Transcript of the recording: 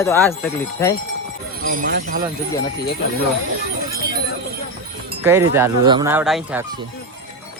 તો આ જ તકલીફ થાય. માણસ હાલવાની જગ્યા નથી એકલા. જો કઈ રીતે હાલવું? હમણાં આવડે અહીં થાકશે.